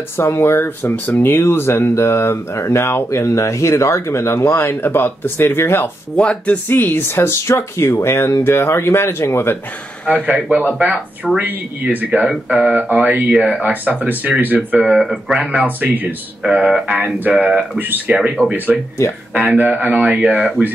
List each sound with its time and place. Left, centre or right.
0.2 s speech: left
6.1 s speech: centre
10.1 s speech: centre
14.8 s speech: centre
15.4 s speech: centre
16.4 s speech: centre
17.7 s speech: right
18.4 s speech: centre
19.3 s speech: centre